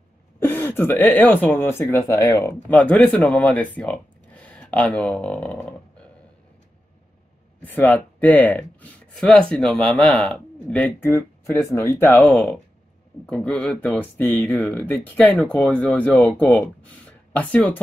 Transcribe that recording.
ちょっと絵を想像してください、絵を。まあ、ドレスのままですよ。座って、素足のまま、レッグプレスの板を、こうぐーっと押している。で、機械の構造上、こう、足を